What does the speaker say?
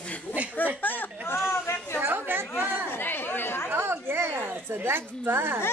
Oh, that's fun. Oh, yeah, so that's fun.